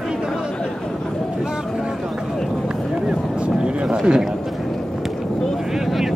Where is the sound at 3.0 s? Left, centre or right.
Right.